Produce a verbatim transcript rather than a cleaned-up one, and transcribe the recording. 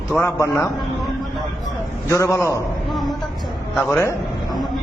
তোমার আব্বার নাম? জোরে বলো। তারপরে?